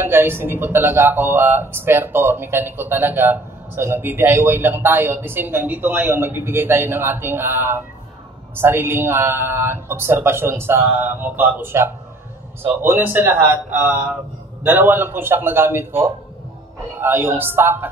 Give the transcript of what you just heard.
Guys, hindi po talaga ako eksperto or mekaniko talaga. So nagdi-DIY lang tayo. At the same time, dito ngayon magbibigay tayo ng ating sariling obserbasyon sa motor o shock. So unang sa lahat, dalawa lang pong shock na gamit ko. Yung stock at